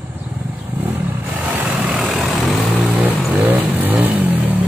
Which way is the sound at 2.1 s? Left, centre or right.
Centre.